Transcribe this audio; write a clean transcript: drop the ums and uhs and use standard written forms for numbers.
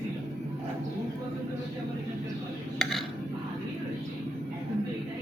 খুব পছন্দ হয়েছে আমার এখানকার কলেজ। ভালোই হয়েছে, এখন তো এটাই।